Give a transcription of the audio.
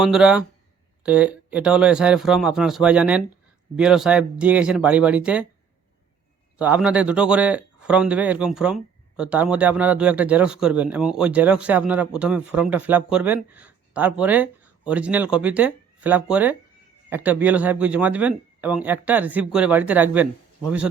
বন্ধুরা, তো এটা হলো এসআইআর ফর্ম, আপনারা সবাই জানেন, বিএলও সাহেব দিয়ে গেছেন বাড়ি বাড়িতে। তো আপনাদের দুটো করে ফর্ম দেবে, এরকম ফর্ম। তো তার মধ্যে আপনারা দু একটা জেরক্স করবেন এবং ওই জেরক্সে আপনারা প্রথমে ফর্মটা ফিল আপ করবেন, তারপরে অরিজিনাল কপিতে ফিল আপ করে একটা বিএলও সাহেবকে জমা দেবেন এবং একটা রিসিভ করে বাড়িতে রাখবেন ভবিষ্যৎ।